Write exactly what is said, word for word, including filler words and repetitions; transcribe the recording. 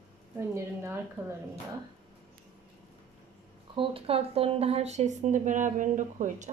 Önlerimde, arkalarımda. Koltuk altlarında her şeysini de beraberinde koyacağım.